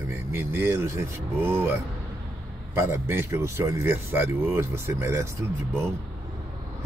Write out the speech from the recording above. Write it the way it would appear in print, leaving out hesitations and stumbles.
Mineiro, gente boa. Parabéns pelo seu aniversário hoje, você merece tudo de bom.